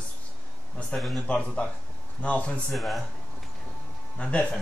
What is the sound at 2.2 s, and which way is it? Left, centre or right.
Speech, left.